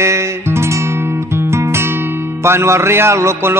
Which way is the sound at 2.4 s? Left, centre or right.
Right.